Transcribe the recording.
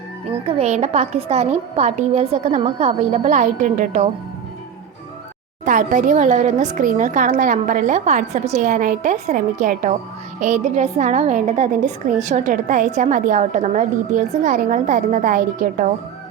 നിങ്ങൾക്ക് വേണ്ട പാകിസ്ഥാനി പാർട്ടി വെയർസൊക്കെ നമുക്ക് അവൈലബിൾ ആയിട്ടുണ്ട് കേട്ടോ. താല്പര്യമുള്ളവരൊന്ന് സ്ക്രീനിൽ കാണുന്ന നമ്പറിൽ വാട്സപ്പ് ചെയ്യാനായിട്ട് ശ്രമിക്കുക കേട്ടോ. ഏത് ഡ്രസ്സാണോ വേണ്ടത് അതിന്റെ സ്ക്രീൻഷോട്ട് എടുത്ത് അയച്ചാൽ മതിയാവും കേട്ടോ. നമ്മൾ ഡീറ്റെയിൽസും കാര്യങ്ങളും തരുന്നതായിരിക്കും കേട്ടോ.